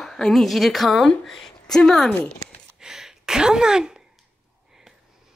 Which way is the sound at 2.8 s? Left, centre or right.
Centre.